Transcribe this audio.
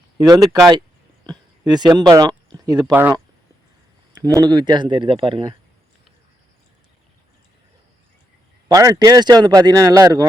இது வந்து காய், இது செம்பழம், இது பழம். மூணுக்கும் வித்தியாசம் தெரியுதா பாருங்கள். பழம் டேஸ்ட்டே வந்து பார்த்திங்கன்னா நல்லாயிருக்கும்.